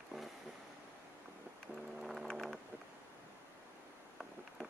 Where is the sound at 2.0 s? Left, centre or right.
Centre.